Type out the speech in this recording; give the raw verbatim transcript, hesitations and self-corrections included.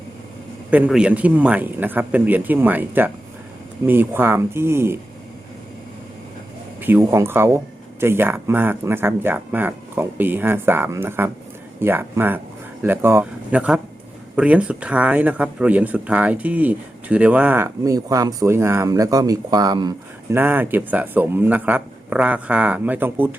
เป็นเหรียญที่ใหม่นะครับ เป็นเหรียญที่ใหม่จะ มีความที่ ผิวของเขาจะหยาบมากนะครับ หยาบมากของปี ห้าสาม นะครับ หยาบมาก แล้วก็นะครับ เหรียญสุดท้ายนะครับ เหรียญสุดท้ายที่ถือได้ว่ามีความสวยงาม และก็มีความน่าเก็บสะสมนะครับ ราคาไม่ต้องพูด